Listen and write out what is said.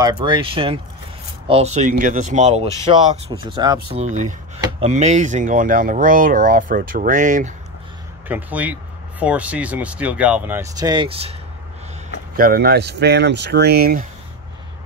Vibration. Also, you can get this model with shocks, which is absolutely amazing going down the road or off-road terrain. Complete 4-season with steel galvanized tanks. Got a nice phantom screen.